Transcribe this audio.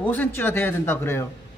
5cm가 돼야 된다 그래요.